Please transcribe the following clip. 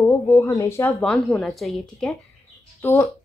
वो हमेशा 1 होना चाहिए, ठीक है। तो।